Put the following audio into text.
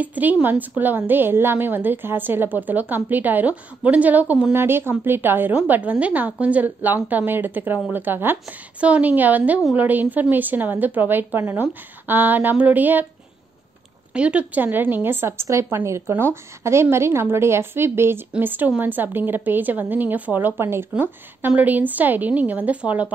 3 மந்த்ஸ்க்குள்ளே வந்து எல்லாமே வந்து ஹேர் ஸ்டைலை பொறுத்தளவுக்கு கம்ப்ளீட் ஆயிரும். முடிஞ்ச அளவுக்கு முன்னாடியே கம்ப்ளீட் ஆயிரும். பட் வந்து நான் கொஞ்சம் லாங் டேர்மே எடுத்துக்கிறேன் உங்களுக்காக. ஸோ நீங்கள் வந்து உங்களோட இன்ஃபர்மேஷனை வந்து ப்ரொவைட் பண்ணணும். நம்மளுடைய யூடியூப் சேனலை நீங்கள் சப்ஸ்கிரைப் பண்ணியிருக்கணும். அதே மாதிரி நம்மளுடைய FB page mister women's அப்படிங்கிற பேஜை வந்து நீங்கள் ஃபாலோ பண்ணியிருக்கணும். நம்மளுடைய இன்ஸ்டா ஐடியும் நீங்கள் வந்து ஃபாலோ.